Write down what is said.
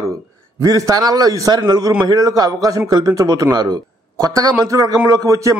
వీరి స్థానాల్లో ఈసారి నలుగురు మహిళలకు అవకాశం కల్పించబోతున్నారు. కొత్తగా మంత్రివర్గంలోకి వచ్చే